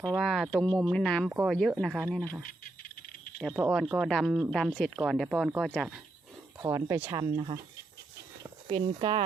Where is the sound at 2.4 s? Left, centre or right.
Left.